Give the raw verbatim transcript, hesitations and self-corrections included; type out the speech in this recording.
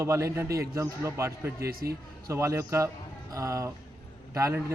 వాళ్ళు ఏంటంటే ఎగ్జామ్స్లో పార్టిసిపేట్ చేసి, సో వాళ్ళ యొక్క టాలెంట్ని.